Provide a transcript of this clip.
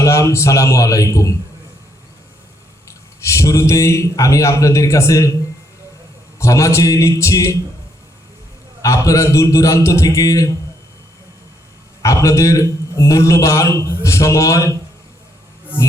সালামু আলাইকুম। শুরুতেই আমি আপনাদের কাছে ক্ষমা চেয়ে নিচ্ছি, আপনারা দূর দূরান্ত থেকে আপনাদের মূল্যবান সময়।